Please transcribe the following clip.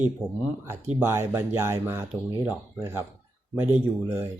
ผมอธิบายบรรยายมาตรงนี้หรอกนะครับ ไม่ได้อยู่เลย